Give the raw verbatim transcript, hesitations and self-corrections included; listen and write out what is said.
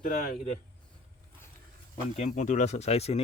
ಥರ ಇದೆ. ಒಂದು ಕೆಂಪು ಮೂತಿ ಹುಳ ಸಾಯಿಸಿನಿ.